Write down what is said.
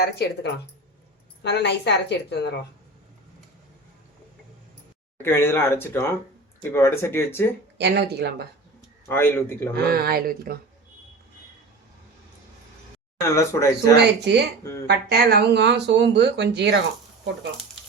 அரைச்சி எடுத்துக்கலாம். நல்லா நைஸாக அரைச்சி எடுத்து வந்துடலாம். அரைக்க வேண்டியதெல்லாம் அரைச்சிட்டோம். இப்போ வடை சட்டி வச்சு எண்ணெய் ஊற்றிக்கலாம்ப்பா. ஆயில் ஊற்றிக்கலாமா? ஆ, ஆயில் ஊற்றிக்கலாம். நல்லா சூடாயிடுச்சா? சூடாயிருச்சு. பட்டை, லவங்கம், சோம்பு, கொஞ்சம் ஜீரகம் போட்டுக்கலாம்.